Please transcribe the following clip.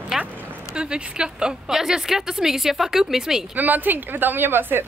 Ja. Vi fick skratta. Jag skrattade så mycket så jag fuckade upp min smink. Men man tänker, vänta om jag bara ser.